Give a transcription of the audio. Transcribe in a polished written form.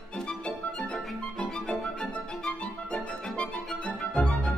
(no speech)